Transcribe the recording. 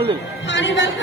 Hearty welcome.